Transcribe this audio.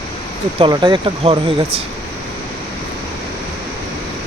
এই তলাটাই একটা ঘর হয়ে গেছে।